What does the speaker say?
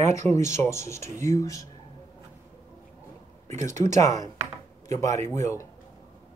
Natural resources to use, because through time, your body will.